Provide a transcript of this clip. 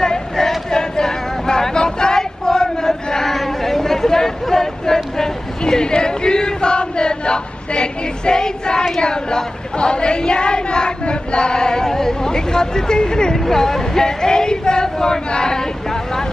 Maak altijd voor me vrij. Ieder uur van de dag denk ik steeds aan jouw lach. Alleen jij maakt me blij. Ik ga er tegenin, maar Je even voor mij.